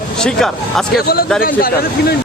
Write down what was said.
শিকার আজকে ডাইরেক্ট শিকার।